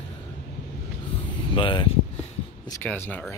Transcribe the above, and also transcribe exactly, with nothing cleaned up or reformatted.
But this guy's not running.